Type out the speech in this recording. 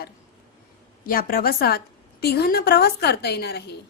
या प्रवासात तिघांना प्रवास करता येणार आहे.